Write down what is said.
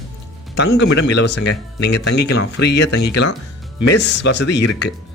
தங்குமிடம் இலவசங்க. நீங்கள் தங்கிக்கலாம், ஃப்ரீயாக தங்கிக்கலாம். மெஸ் வசதி இருக்குது.